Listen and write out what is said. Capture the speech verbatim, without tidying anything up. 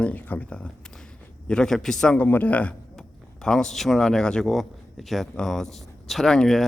갑니다. 이렇게 비싼 건물에 방수층을 안 해가지고 이렇게 어, 차량 위에.